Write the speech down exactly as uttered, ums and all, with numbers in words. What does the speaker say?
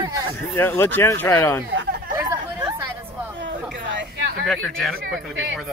Yeah, let Janet try it on. There's a hood inside as well. Oh, Yeah, Come back here, Janet, quickly before the.